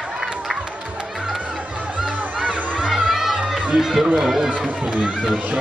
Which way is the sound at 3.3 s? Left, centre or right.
Right.